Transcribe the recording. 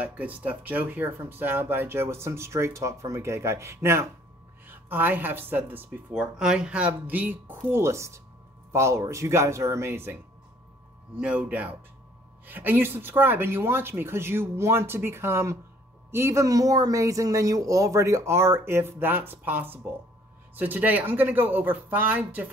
That good stuff. Joe here from Style by Joe with some straight talk from a gay guy. Now, I have said this before. I have the coolest followers. You guys are amazing. No doubt. And you subscribe and you watch me because you want to become even more amazing than you already are, if that's possible. So today I'm going to go over 5 different